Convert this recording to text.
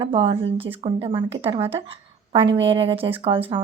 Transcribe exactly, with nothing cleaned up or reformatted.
Bowl చేసుకుంటే మనకి తర్వాత పని వేరేగా చేసుకోవాల్సిన.